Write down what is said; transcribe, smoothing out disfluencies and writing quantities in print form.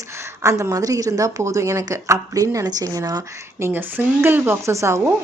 அந்த மாதிரி இருந்தால் போதும் எனக்கு அப்படின்னு நினச்சிங்கன்னா நீங்கள் சிங்கிள் பாக்ஸஸாகவும்.